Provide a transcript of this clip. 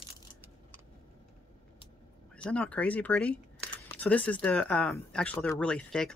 Is that not crazy pretty? So this is the, actually they're really thick.